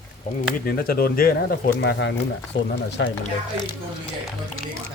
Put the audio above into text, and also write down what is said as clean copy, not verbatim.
ของลุงวิทย์นี่น่าจะโดนเยอะนะถ้าฝนมาทางนู้นอ่ะโซนนั้นอ่ะใช่มันเลย